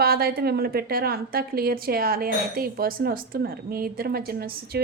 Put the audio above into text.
బాధ అయితే మిమ్మల్ని పెట్టారో అంతా క్లియర్ చేయాలి అని అయితే ఈ పర్సన్ వస్తున్నారు. మీ ఇద్దరి మధ్య ఉన్న సిచ్యువేషన్.